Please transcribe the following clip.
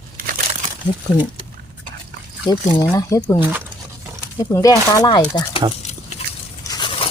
เห็ดผึ้ง เห็ดผึ้งหยังนะ เห็ดผึ้ง เห็ดผึ้งแดงขาลายจ้ะ ครับ